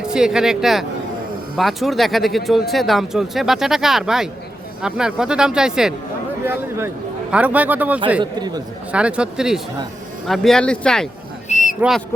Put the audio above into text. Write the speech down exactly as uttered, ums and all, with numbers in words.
দেখছি এখানে একটা বাছুর দেখা দেখি চলছে, দাম চলছে। বাচ্চাটা কার ভাই আপনার? কত দাম চাইছেন? ফারুক ভাই কত বলছে? সাড়ে ছত্রিশ। আর বিয়াল্লিশ চাই। ক্রস।